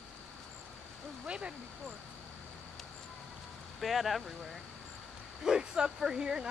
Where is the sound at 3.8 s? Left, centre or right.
Centre.